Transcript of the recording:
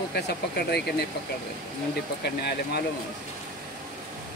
कैसा पकड़ रहे कि नहीं पकड़ रहे, मुंडी पकड़ने वाले मालूम है।